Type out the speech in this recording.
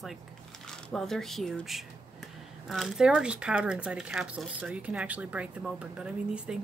Like, well, they're huge. They are just powder inside a capsule, so you can actually break them open. But I mean, these things